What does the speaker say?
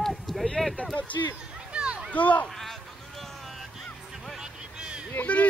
Gaillette, attentif. Devant.